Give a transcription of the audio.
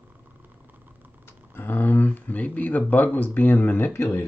Maybe the bug was being manipulated.